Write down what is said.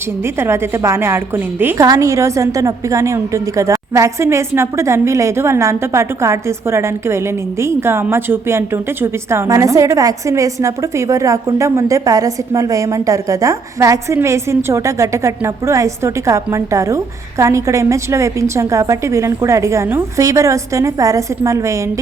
తర్వాత అయితే బాగానే ఆడుకునింది. కానీ ఈ రోజు అంతా నొప్పిగానే ఉంటుంది కదా. వ్యాక్సిన్ వేసినప్పుడు ధన్వి లేదు, వాళ్ళ నాన్నతో పాటు కార్డు తీసుకురావడానికి వెళ్ళింది. ఇంకా అమ్మ చూపి అంటుంటే చూపిస్తా ఉన్నాను. మన సైడ్ వ్యాక్సిన్ వేసినప్పుడు ఫీవర్ రాకుండా ముందే పారాసిటమాల్ వేయమంటారు కదా. వ్యాక్సిన్ వేసిన చోట గడ్డ కట్టినప్పుడు ఐస్ తోటి కాపమంటారు. కానీ ఇక్కడ ఎంహెచ్ లో వేపించాం కాబట్టి వీళ్ళని కూడా అడిగాను, ఫీవర్ వస్తేనే పారాసిటమాల్ వేయండి.